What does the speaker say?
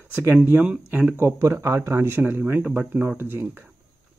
Scandium and copper are transition element but not zinc.